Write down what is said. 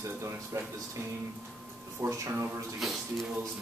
Said don't expect this team to force turnovers to get steals.